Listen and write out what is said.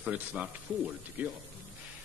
För ett svart får, tycker jag.